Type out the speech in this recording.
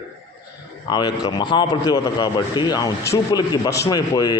ఆమె యొక్క మహాప్రతివ్రత కాబట్టి ఆమె చూపులకి భస్మైపోయే.